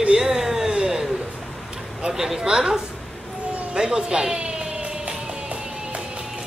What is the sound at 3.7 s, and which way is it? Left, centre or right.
Music, centre.